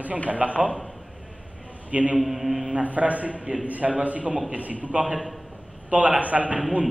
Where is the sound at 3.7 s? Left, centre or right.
Right.